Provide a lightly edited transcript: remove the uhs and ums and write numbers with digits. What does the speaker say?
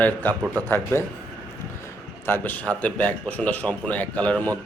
কাপড়টা থাকবে সাথে ব্যাক পোর্শনটা সম্পূর্ণ এক কালারের মধ্যে।